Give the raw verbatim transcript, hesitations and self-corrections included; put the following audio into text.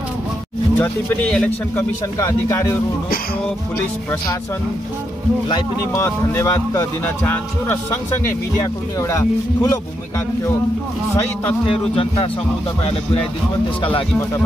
जति पनि इलेक्सन कमिसनका अधिकारीहरू हुनुहुन्थ्यो, पुलिस प्रशासनलाई पनि म धन्यवाद दिन चाहन्छु र सँगसँगै मिडियाको पनि एउटा ठुलो भूमिका थियो। सही तथ्यहरू जनता समूह तपाईँहरूले पुर्याइदिनु भयो, त्यसका लागि म तपाईँ।